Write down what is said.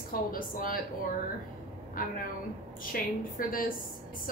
Called a slut or, I don't know, shamed for this.